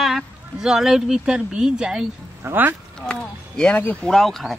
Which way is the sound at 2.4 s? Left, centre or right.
Right.